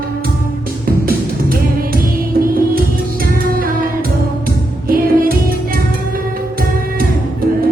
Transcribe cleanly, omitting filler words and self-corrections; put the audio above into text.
Every knee shall bow, every tongue confess.